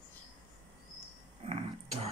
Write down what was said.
Так.